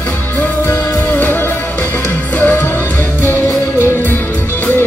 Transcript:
Oh, so